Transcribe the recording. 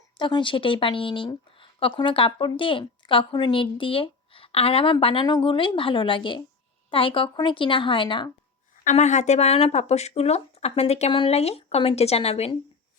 তখন সেটাই বানিয়ে নিই, কখনো কাপড় দিয়ে, কখনো নেট দিয়ে। আর আমার বানানোগুলোই ভালো লাগে, তাই কখনো কিনা হয় না। আমার হাতে বানানো পাপোশগুলো আপনাদের কেমন লাগে কমেন্টে জানাবেন।